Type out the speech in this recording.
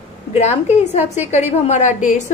ग्राम के हिसाब से करीब हमारा 150